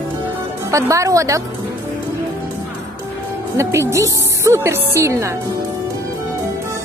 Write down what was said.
Подбородок. Напрягись супер сильно.